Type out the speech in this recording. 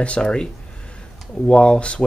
Sorry, whilst